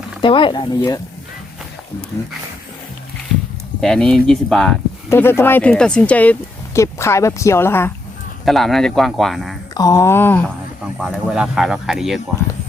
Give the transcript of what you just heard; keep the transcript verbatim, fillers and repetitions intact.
แต่ว่า ได้ไม่เยอะอือฮึแต่อันนี้ยี่สิบบาท แต่แต่ทำไมถึงตัดสินใจเก็บขายแบบเขียวล่ะคะ ตลาดมันน่าจะกว้างกว่านะ อ๋อ ตลาดน่าจะกว้างกว่าแล้วก็เวลาขายเราขายได้เยอะกว่า